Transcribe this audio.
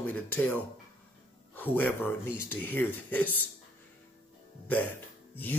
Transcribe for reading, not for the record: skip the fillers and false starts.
Me to tell whoever needs to hear this that you